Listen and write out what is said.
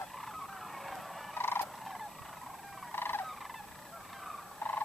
(no speech)